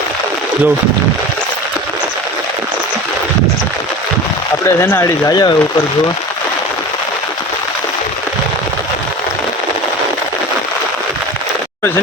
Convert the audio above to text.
જો આપણે છે ને આડી જાય હવે ઉપર જોવા. છે.